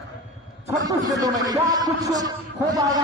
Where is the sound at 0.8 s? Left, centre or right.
Centre.